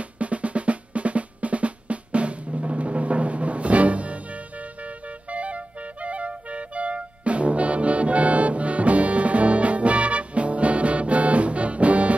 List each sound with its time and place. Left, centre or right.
0.0 s drum: right